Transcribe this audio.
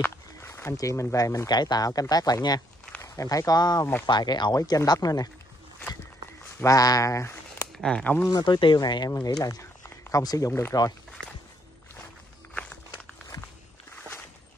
Anh chị mình về mình cải tạo canh tác lại nha. Em thấy có một vài cái ổi trên đất nữa nè. Và ống tưới tiêu này em nghĩ là không sử dụng được rồi.